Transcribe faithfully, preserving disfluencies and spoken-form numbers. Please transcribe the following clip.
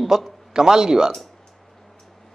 बहुत कमाल की बात है।